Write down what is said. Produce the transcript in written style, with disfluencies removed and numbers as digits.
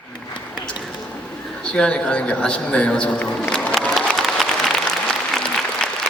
시간이 가는 게 아쉽네요, 저도.